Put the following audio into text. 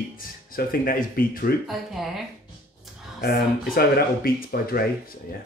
So I think that is beetroot. Okay. It's either that or Beats by Dre. So yeah.